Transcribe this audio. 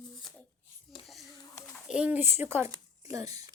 En güçlü kartlar.